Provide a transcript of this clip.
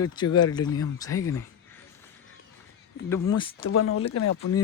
स्वच्छ गार्डन आहे आमचं, आहे की नाही? एकदम मस्त बनवलं का नाही आपण?